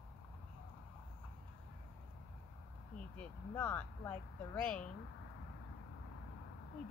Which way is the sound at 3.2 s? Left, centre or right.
Centre.